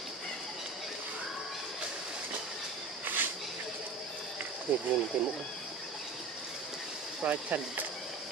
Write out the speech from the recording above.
ឃើញមានគេមុខ Fried chicken.